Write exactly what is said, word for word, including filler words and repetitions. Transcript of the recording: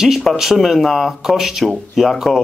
Dziś patrzymy na Kościół jako